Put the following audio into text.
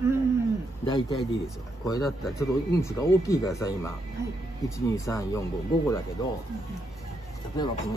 大体でいいですよ。これだったらちょっとうんちが大きいからさ、今。1、2、3、4、5、5個だけど、例えばこの